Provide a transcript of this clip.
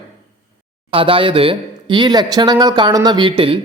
അതായത് ഈ ലക്ഷണങ്ങൾ കാണുന്ന വീട്ടിൽ